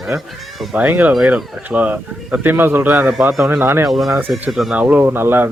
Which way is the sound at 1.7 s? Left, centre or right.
Centre.